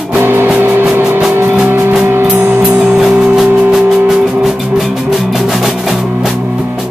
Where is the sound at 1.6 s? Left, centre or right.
Right.